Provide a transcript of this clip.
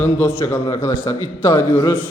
Dostça kalın arkadaşlar. İddia ediyoruz.